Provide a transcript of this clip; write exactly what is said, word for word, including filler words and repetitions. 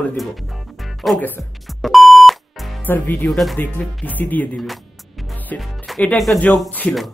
দিব। Okay sir. Sir ভিডিওটা দেখলে টিসি দিয়ে দিবে। এটা একটা জোক ছিল।